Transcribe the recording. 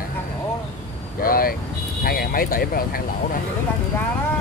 Than lỗ. Trời ơi, 2.000 mấy tỷ bắt đầu than lỗ nữa. Đang điều tra đó.